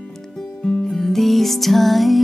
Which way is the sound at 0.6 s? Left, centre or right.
Centre.